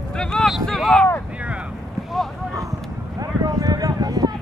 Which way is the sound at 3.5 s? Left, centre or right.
Right.